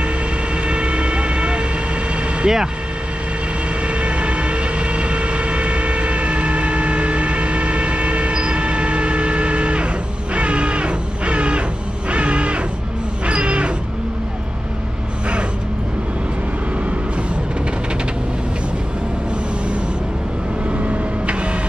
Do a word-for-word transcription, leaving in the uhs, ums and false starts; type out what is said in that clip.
Yeah.